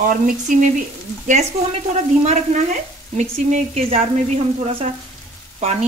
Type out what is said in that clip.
और मिक्सी में भी गैस को हमें थोड़ा धीमा रखना है। मिक्सी में के जार में भी हम थोड़ा सा पानी।